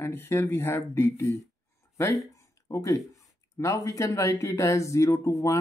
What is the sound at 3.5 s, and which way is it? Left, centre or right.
Speech, left.